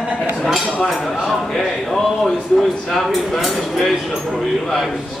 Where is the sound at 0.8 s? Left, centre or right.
Centre.